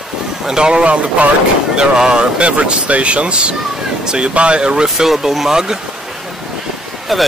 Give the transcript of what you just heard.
And all around the park there are beverage stations. So you buy a refillable mug and then